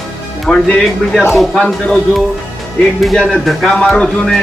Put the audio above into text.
પણ જે એકબીજા તોફાન કરો છો, એકબીજાને ધક્કા મારો છો ને.